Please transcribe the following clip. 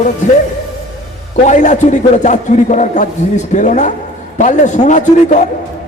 করেছে, কয়লা চুরি করেছে, আর চুরি করার কাজ জিনিস পেল না, পারলে সোনা চুরি কর।